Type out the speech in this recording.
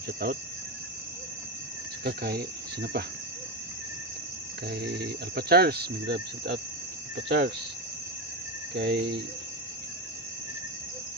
Shout out. Saka kay sino pa? Kay Alpha Charles, mega love shout out Alpha Charles. Kay